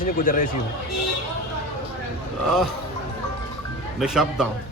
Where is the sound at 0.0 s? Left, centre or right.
Left.